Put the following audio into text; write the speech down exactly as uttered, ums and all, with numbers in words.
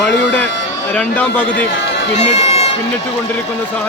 കളിയുടെ രണ്ടാം പകുതി പിന്നിട്ട് പിന്നിട്ടുകൊണ്ടിരിക്കുന്ന സാഹചര്യം.